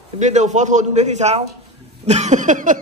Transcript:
Biết đâu phó thôn chúng đấy thì sao?